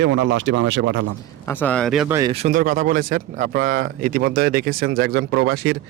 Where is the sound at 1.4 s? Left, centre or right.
Centre.